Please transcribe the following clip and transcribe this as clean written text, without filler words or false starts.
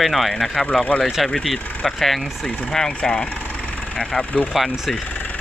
ไปหน่อยนะครับ เราก็เลยใช้วิธีตะแคง 45 องศา นะครับ ดูควันสิ